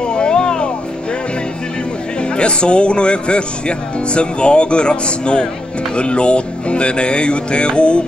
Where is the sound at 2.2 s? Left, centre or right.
Left.